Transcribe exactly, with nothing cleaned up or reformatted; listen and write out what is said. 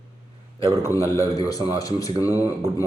ഏവർക്കും നല്ലൊരു ദിവസം ആശംസിക്കുന്നു. ഗുഡ്.